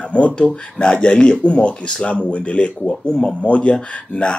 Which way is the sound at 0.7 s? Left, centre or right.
Left.